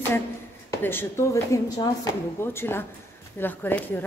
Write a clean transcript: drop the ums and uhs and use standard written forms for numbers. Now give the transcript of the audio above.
Da je še to v tem času omogočila, bi lahko rekli.